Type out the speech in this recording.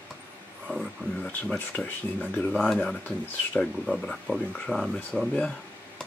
Dobra, powinien zatrzymać wcześniej nagrywania, ale to nic szczegół. Dobra, powiększamy sobie.